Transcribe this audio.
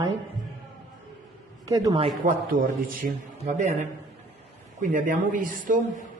Che è Dumai 14, va bene? Quindi abbiamo visto.